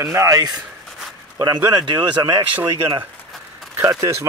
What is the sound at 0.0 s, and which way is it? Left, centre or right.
Speech, right.